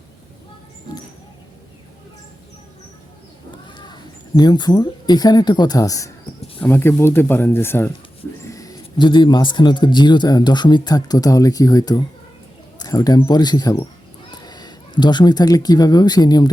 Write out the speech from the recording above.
নিয়ম 4, এখানে একটা কথা আছে, আমাকে বলতে পারেন যে স্যার যদি মাঝখানে জিরো দশমিক থাকতো তাহলে কি হইতো? ওইটা আমি পরে শিখাবো। দশমিক থাকলে কীভাবে হবে সেই নিয়মটা।